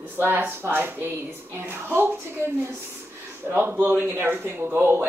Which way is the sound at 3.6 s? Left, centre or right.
Right.